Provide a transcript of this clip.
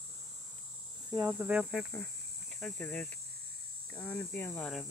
See all the bell pepper? I told you there's gonna be a lot of